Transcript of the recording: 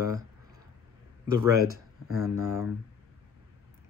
the red, and.